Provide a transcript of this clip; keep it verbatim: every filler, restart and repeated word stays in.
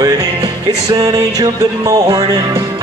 Kiss an angel good morning.